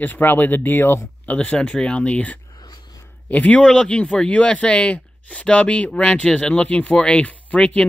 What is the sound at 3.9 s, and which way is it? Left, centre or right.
Speech, left.